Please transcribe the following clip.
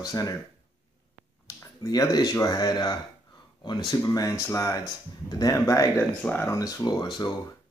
Centered. The other issue I had on the Superman slides, the damn bag doesn't slide on this floor, so.